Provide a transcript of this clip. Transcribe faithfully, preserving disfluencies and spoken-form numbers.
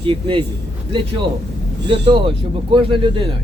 Цій книзі. Для чого? Для того, щоб кожна людина,